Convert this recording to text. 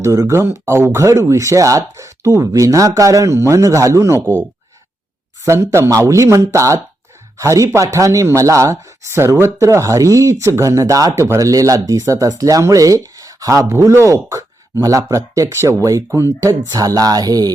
दुर्गम अवघड विषयात तू विनाकारण मन घालू नको. संत माऊली म्हणतात, हरिपाठाने मला सर्वत्र हरीच घनदाट भरलेला दिसत असल्यामुळे हा भूलोक मला प्रत्यक्ष वैकुंठच झाला आहे.